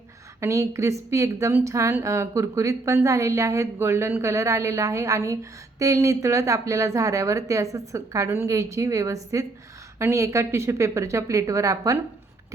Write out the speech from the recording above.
आणि क्रिस्पी एकदम छान कुरकुरीत पण झालेले आहेत, गोल्डन कलर आलेला आहे. आणि तेल नितळत आपल्याला झाऱ्यावर ते असंच काढून घ्यायची व्यवस्थित आणि एका टिश्यू पेपरच्या प्लेटवर आपण.